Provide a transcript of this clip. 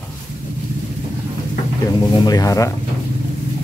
Yang mau memelihara.